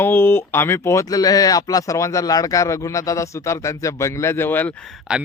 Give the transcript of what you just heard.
हो, आम्ही पोहोचलेले आहे आपला सर्वांचा लाडका रघुनाथ दादा सुतार त्यांच्या बंगल्याजवळ. आणि.